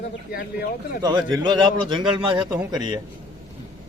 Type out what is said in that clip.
તો હવે જિલ્લો જ આપણો જંગલમાં છે તો શું કરીએ?